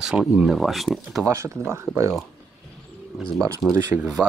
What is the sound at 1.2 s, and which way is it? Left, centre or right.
Speech, right.